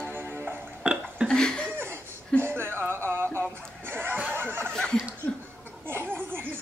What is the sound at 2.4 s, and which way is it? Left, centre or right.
Music, right.